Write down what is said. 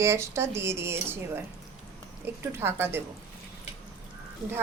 গ্যাসটা দিয়ে দিয়েছি, এবার একটু ঢাকা দেব।